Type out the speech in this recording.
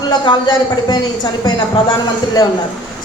కాలుజారి పడిపోయిన చనిపోయిన ప్రధానమంత్రులే ఉన్నారు.